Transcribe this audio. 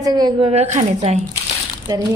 वेगवेगळं खाण्याचं आहे. तर हे.